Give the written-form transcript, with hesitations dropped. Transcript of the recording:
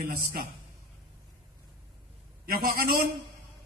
Sika. Iako aganon.